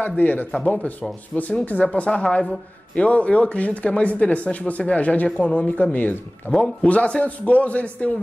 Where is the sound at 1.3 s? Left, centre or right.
Centre.